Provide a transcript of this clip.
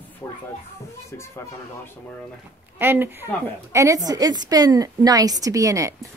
$4,500, $6,500, somewhere around there. And not bad. And it's been nice to be in it.